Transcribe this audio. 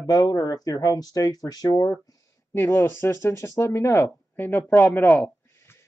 boat or if your home state for sure, need a little assistance, just let me know. Ain't no problem at all.